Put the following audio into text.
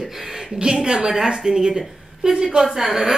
玄関まで走って逃げて、藤子さん。